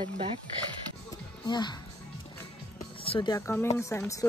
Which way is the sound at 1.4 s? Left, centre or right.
Centre.